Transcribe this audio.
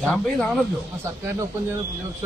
Campaign ആണല്ലോ. സർക്കാരിനൊപ്പം ചേർന്ന് പ്രതിപക്ഷം.